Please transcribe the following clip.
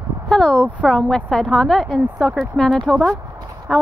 Hello from Westside Honda in Selkirk, Manitoba. I